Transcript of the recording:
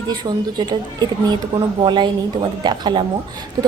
যে সৌন্দর্যটা, এটা নিয়ে তো কোনো বলাই নেই, তোমাদের দেখালামও তো।